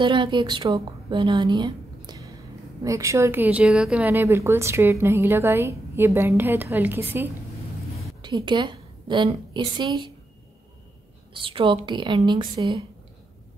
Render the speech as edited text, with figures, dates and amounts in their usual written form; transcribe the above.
तरह की एक स्ट्रोक बनानी है। मेक श्योर कीजिएगा कि मैंने बिल्कुल स्ट्रेट नहीं लगाई, ये बेंड है हल्की सी, ठीक है। Then इसी स्ट्रोक की एंडिंग से।